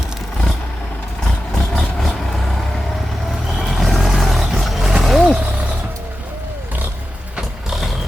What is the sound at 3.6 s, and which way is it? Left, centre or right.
Vehicle, centre.